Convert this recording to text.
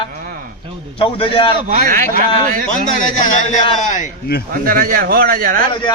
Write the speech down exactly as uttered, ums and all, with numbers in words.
ચૌદ હજાર. પંદર હજાર. પંદર હજાર, સોળ હજાર. સોળ હજાર.